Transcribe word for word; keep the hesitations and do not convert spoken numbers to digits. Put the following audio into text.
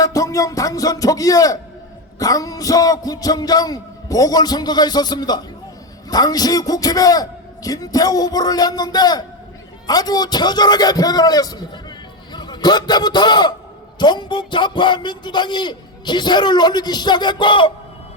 대통령 당선 초기에 강서구청장 보궐선거가 있었습니다. 당시 국힘에 김태우 후보를 냈는데 아주 처절하게 패배를 했습니다. 그때부터 종북 좌파 민주당이 기세를 올리기 시작했고.